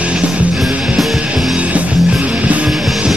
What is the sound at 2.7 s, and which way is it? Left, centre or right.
Music, centre.